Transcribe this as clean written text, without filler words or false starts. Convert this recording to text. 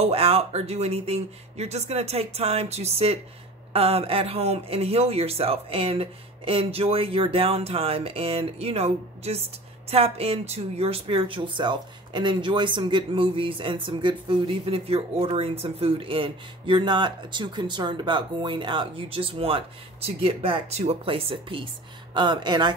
Out or do anything. You're just going to take time to sit at home and heal yourself and enjoy your downtime and, you know, just tap into your spiritual self and enjoy some good movies and some good food, even if you're ordering some food in. You're not too concerned about going out. You just want to get back to a place of peace. And I